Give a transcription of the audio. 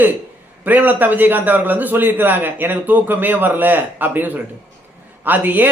பிரேமலதா விஜயகாந்த் அவர்கள் வந்து சொல்லியிருக்கிறாங்க, எனக்கு தூக்கமே வரல அப்படின்னு சொல்லிட்டு. அது ஏன்?